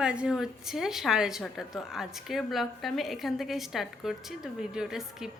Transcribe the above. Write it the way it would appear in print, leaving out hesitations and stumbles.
বাজে হচ্ছে 6:30। তো আজকের ব্লগটা আমি এখান থেকে স্টার্ট করছি, তো ভিডিওটা স্কিপ